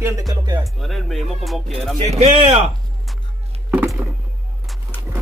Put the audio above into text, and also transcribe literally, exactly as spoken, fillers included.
Entiende qué es lo que hay. Tú eres el mismo como quiera. Chequea.